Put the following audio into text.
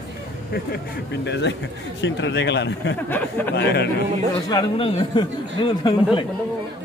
बिन्दा जायगा सेन्ट्रेल जायगा लानो लादोंमोन आङो।